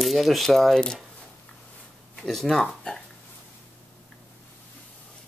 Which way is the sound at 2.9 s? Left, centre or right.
Centre.